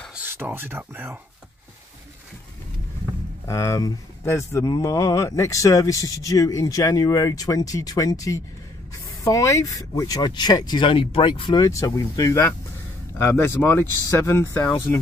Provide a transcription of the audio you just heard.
Started up now. There's the next service is due in January 2025, which I checked is only brake fluid, so we'll do that. There's the mileage, 7,000.